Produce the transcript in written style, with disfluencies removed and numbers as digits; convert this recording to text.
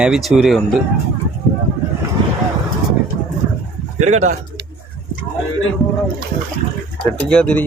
നേവിച്ചൂരയുണ്ട്. എടുക്കട്ടാ. കെട്ടിക്കാതിരിക്കും.